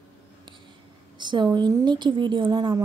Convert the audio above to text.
so இன்றைக்கி வீடியோவில் நாம்